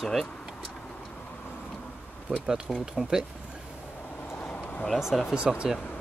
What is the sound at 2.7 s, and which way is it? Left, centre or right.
Speech, centre.